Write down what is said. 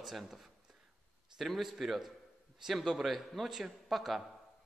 Стремлюсь вперед. Всем доброй ночи. Пока.